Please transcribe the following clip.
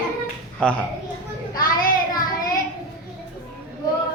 हा हा. काळे राळे.